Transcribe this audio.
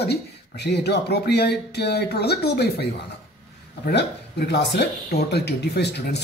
മതി. പക്ഷേ ഏറ്റവും അപ്രോപ്രിയേറ്റ് ആയിട്ടുള്ളത് 2/5 ആണ്. അപ്പോൾ ഒരു ക്ലാസ്സിൽ ടോട്ടൽ 25 സ്റ്റുഡൻസ്.